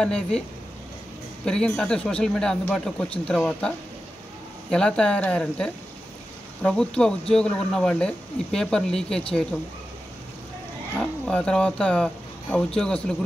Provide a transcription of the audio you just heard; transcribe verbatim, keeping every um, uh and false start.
అనేది పెరిగింది అంటే సోషల్ మీడియా అందుబాటులోకి వచ్చిన తర్వాత ఎలా తయారయ్యారంటే ప్రభుత్వ ఉద్యోగులు ఉన్న వాళ్ళే ఈ పేపర్ లీకేజ్ చేయటం, ఆ తర్వాత ఆ ఉద్యోగస్తుల.